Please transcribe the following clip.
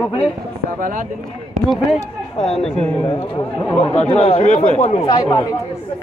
Nou vle? Nou vle? Sa e pa metrès.